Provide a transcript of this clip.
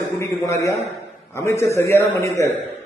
கூட்டிட்டு போனாரியா? அமைச்சர் சரியா தான் பண்ணிருக்காரு.